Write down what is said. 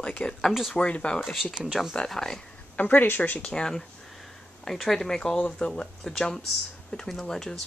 Like it. I'm just worried about if she can jump that high. I'm pretty sure she can. I tried to make all of the jumps between the ledges.